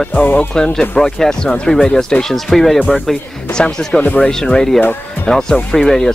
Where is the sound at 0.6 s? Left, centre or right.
Centre.